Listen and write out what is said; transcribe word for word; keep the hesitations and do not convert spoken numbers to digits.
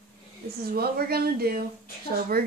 This is what we're gonna do. So we're